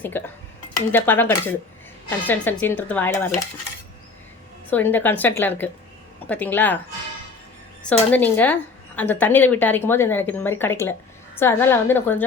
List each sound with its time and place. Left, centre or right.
0.1 s a woman's voice: centre
4.7 s a woman's voice: centre
7.9 s a woman's voice: centre